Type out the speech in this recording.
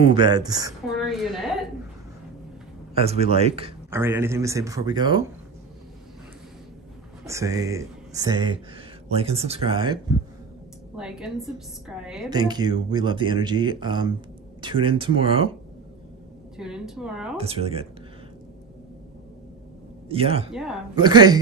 Beds. Corner unit. As we like. All right, anything to say before we go? Say, like and subscribe. Like and subscribe. Thank you. We love the energy. Tune in tomorrow. Tune in tomorrow. That's really good. Yeah. Yeah. Okay.